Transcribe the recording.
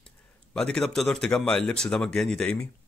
بعد كده بتقدر تجمع اللبس ده مجاني دائمي.